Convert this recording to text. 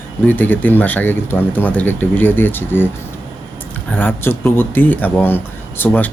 2 থেকে 3 মাস আগে কিন্তু আমি তোমাদেরকে একটা ভিডিও দিয়েছি যে রাজ চক্রবর্তী এবং সুভাষ।